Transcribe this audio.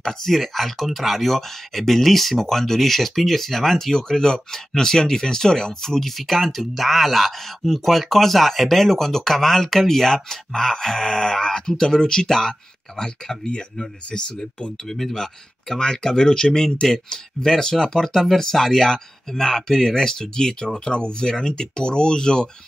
Impazzire, al contrario, è bellissimo quando riesce a spingersi in avanti. Io credo non sia un difensore, è un fluidificante, un ala, un qualcosa. È bello quando cavalca via, ma a tutta velocità, cavalca via, non nel senso del ponte ovviamente, ma cavalca velocemente verso la porta avversaria, ma per il resto dietro lo trovo veramente poroso.